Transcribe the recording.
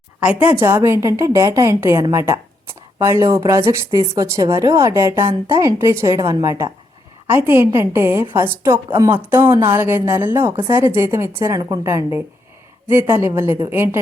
అయితే ఆ జాబ్ ఏంటంటే డేటా ఎంట్రీ అనమాట. వాళ్ళు ప్రాజెక్ట్స్ తీసుకొచ్చేవారు, ఆ డేటా అంతా ఎంట్రీ చేయడం అనమాట. అయితే ఏంటంటే ఫస్ట్ మొత్తం 4-5 నెలల్లో ఒకసారి జీతం ఇచ్చారనుకుంటా అండి. జీతాలు ఇవ్వలేదు. ఏంటంటే